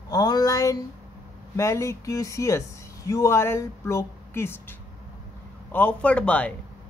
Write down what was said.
Online malicious URL blockist offered by.